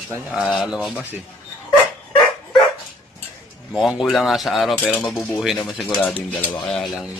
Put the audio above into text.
Niya, lumabas eh. Mukhang kulang nga sa araw pero mabubuhay naman sigurado yung dalawa. Kaya lang.